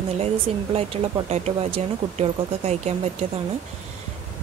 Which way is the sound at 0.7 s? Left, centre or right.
Right.